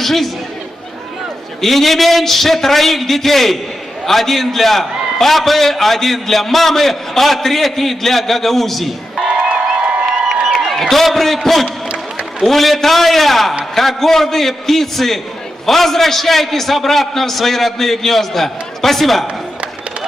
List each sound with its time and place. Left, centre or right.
0.0 s a man's voice: centre
1.6 s a man's voice: centre
9.3 s music: right
10.2 s a sound: centre
11.6 s a sound: right
12.4 s a man's voice: centre